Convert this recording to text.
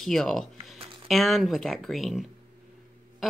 Teal and with that green.